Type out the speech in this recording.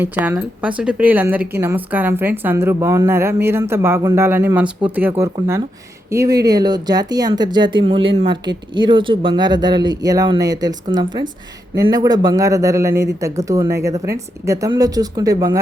Channel పసటి ప్రియులందరికీ నమస్కారం friends. అందరూ బాగున్నారా? మీరంతా బాగుండాలని మనస్ఫూర్తిగా కోరుకుంటున్నాను. ఈ వీడియోలో జాతీయ అంతర్జాతీయ మూల్యం మార్కెట్ ఈరోజు బంగారు ధరలు ఎలా ఉన్నాయో తెలుసుకుందాం ఫ్రెండ్స్. నిన్న కూడా బంగారు ధరలు అనేది తగ్గుతూ ఉన్నాయి కదా ఫ్రెండ్స్. గతంలో చూసుకుంటే బంగారు